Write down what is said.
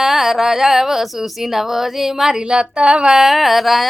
రాయావో చూసినవోజి మరి లత్తవా రాయ.